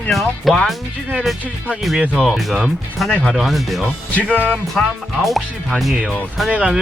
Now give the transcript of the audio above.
왕지네를 채집하기 위해서 지금 산에 가려 하는데요. 지금 밤 9시 반이에요. 산에 가면.